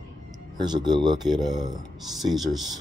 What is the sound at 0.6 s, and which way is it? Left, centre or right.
Speech, centre.